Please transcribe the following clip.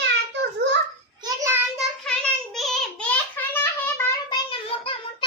આ તો જુઓ કેટલા અંદર ખાના ને બે બે ખાના હે બરોબર ને મોટા મોટા.